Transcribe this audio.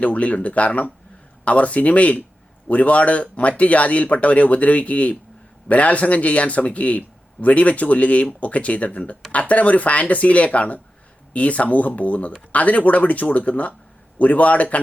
ഉള്ളിലുണ്ട്. കാരണം അവർ സിനിമയിൽ ഒരുപാട് മറ്റ് ജാതിയിൽപ്പെട്ടവരെ ഉപദ്രവിക്കുകയും ബലാത്സംഗം ചെയ്യാൻ ശ്രമിക്കുകയും വെടിവെച്ച് കൊല്ലുകയും ഒക്കെ ചെയ്തിട്ടുണ്ട്. അത്തരമൊരു ഫാൻറ്റസിയിലേക്കാണ് ഈ സമൂഹം പോകുന്നത്. അതിന് കുട പിടിച്ചു കൊടുക്കുന്ന ഒരുപാട്.